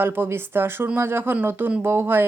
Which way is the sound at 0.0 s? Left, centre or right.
Right.